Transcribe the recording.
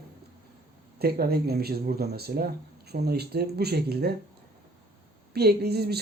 Tekrar eklemişiz burada mesela. Sonra işte bu şekilde bir ekleyeceğiz, bir.